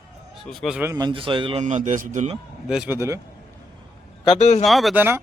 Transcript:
చూసుకోవచ్చు ఫ్రెండ్స్, మంచి సైజులో ఉన్న దేశపెద్దులు. కట్టు చూసినావా పెద్దనా?